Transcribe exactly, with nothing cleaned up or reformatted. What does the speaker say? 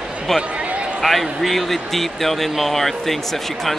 But I really deep down in my heart thinks if she